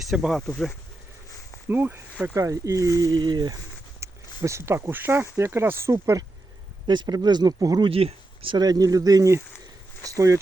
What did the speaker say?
Багато вже. Ну, така і висота куща якраз супер. Десь приблизно по груді середній людині стоячи.